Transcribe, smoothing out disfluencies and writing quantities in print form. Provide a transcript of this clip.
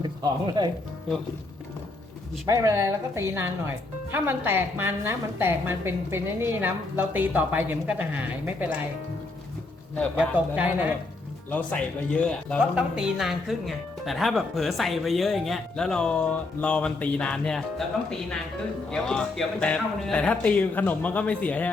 ของเลย ไม่เป็นไรแล้วก็ตีนานหน่อย ถ้ามันแตกมันนะ มันแตกมันเป็นไอ้นี่นะ เราตีต่อไปเดี๋ยวมันก็จะหายไม่เป็นไร อย่าตกใจนะ เราใส่ไปเยอะอะเรา ก็ต้องตีนานขึ้นไง แต่ถ้าแบบเผลอใส่ไปเยอะอย่างเงี้ย แล้วเรารอมันตีนานเนี่ย เราต้องตีนานขึ้น เดี๋ยวมันจะเข้าเนื้อ แต่ถ้าตีขนมมันก็ไม่เสียใช่ไหม